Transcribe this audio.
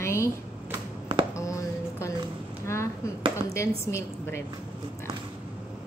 Condensed milk bread. Diba?